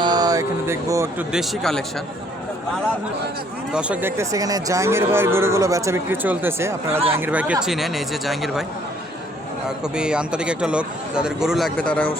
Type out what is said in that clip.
এখানে দেখবো একটু দেশি কালেকশন। দর্শক দেখতেছে এখানে জাহাঙ্গীর ভাইয়ের গরুগুলো বেচা বিক্রি চলতেছে। আপনারা জাহাঙ্গীর ভাইকে চিনেন, এই যে জাহাঙ্গীর ভাই খুবই আন্তরিক একটা লোক। যাদের গরু লাগবে তারা।